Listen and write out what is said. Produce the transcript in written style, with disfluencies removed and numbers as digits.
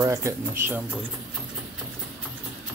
Bracket and assembly.